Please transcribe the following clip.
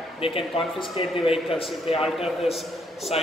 They can confiscate the vehicles if they alter this.